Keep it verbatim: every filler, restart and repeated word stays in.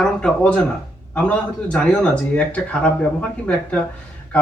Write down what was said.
কারণটা অজানা, আমরা হয়তো জানিও না যে একটা খারাপ ব্যবহার কিংবা একটা।